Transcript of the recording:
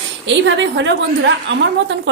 এইভাবে হলেও বন্ধুরা আমার মতন।